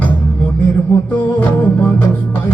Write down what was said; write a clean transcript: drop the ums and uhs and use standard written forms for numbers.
মনের মতো মানুষ পাই।